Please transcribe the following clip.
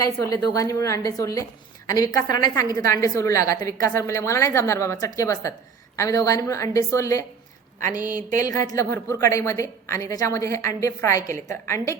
काही सोलले, दोघांनी मिळून अंडे सोलले. आणि विकास सरांना सांगितलं होतं अंडे सोलू लागा, तर विकास सर म्हणले मला नाही जमणार बाबा, चटके बसतात. आम्ही दोघांनी मिळून अंडे सोलले आणि तेल घातलं भरपूर कढईमध्ये आणि त्याच्यामध्ये हे अंडे फ्राय केले. तर अंडे.